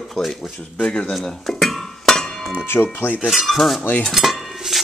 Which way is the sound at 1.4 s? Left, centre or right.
Centre.